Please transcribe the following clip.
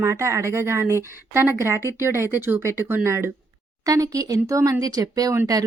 మాట అడగగానే తన గ్రాటిట్యూడ్ అయితే చూపెట్టుకున్నాడు. తనకి ఎంతోమంది చెప్పే ఉంటారు.